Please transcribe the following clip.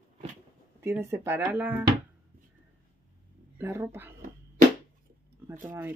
Tiene separada la ropa. Me toma mi